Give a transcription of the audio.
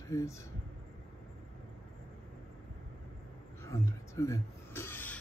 100, okay.